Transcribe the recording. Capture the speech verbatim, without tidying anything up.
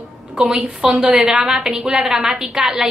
Como fondo de drama, película dramática, la